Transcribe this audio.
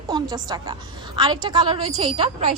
50 টাকা। আরেকটা কালার রয়েছে এইটা, প্রাইস।